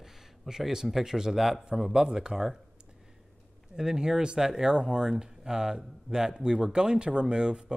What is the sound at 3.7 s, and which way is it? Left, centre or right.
Speech, centre.